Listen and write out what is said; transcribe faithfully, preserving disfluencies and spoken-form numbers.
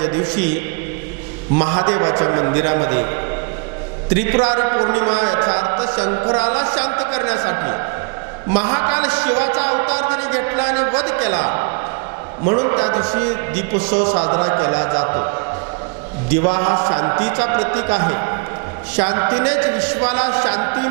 दिवशी महादेवाच्या मंदिरामध्ये त्रिपुरारी पौर्णिमा, याचा अर्थ शंकराला शांत करण्यासाठी महाकाल शिवाचा अवतार त्यांनी घेतला आणि वध केला, म्हणून त्या दिवशी दीपोत्सव साजरा केला जातो. दिवा हा शांतीचा प्रतीक आहे. शांतीनेच विश्वाला शांती.